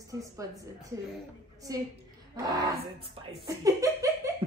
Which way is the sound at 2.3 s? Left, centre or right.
Centre.